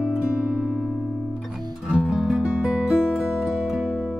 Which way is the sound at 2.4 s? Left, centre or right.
Centre.